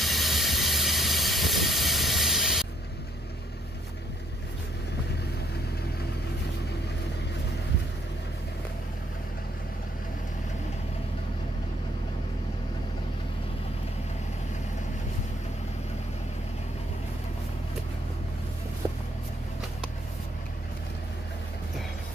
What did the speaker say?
(no speech)